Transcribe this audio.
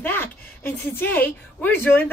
Back, and today we're joined